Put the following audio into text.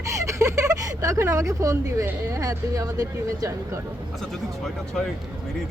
তখন আমাকে ফোন দিবে, হ্যাঁ তুমি আমাদের টিমে জয়েন করো। আচ্ছা, যদি 6টা 6 মেরেই।